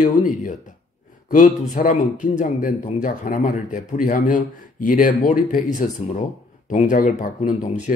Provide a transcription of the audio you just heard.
어려운 일이었다. 그 두 사람은 긴장된 동작 하나만을 되풀이하며 일에 몰입해 있었으므로 동작을 바꾸는 동시에.